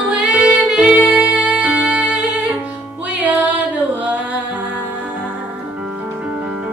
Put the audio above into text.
We need. We are the one.